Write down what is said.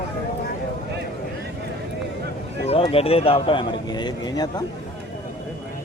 ఇవాళ గడ్డి దాపటమే మరి ఏం చేద్దాం.